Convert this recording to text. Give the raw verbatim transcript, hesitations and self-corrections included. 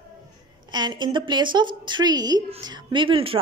And in the place of three we will